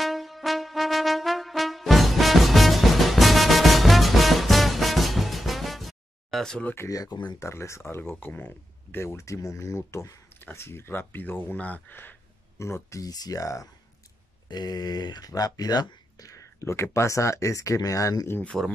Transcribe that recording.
Solo quería comentarles algo como de último minuto, así rápido, una noticia rápida. Lo que pasa es que me han informado.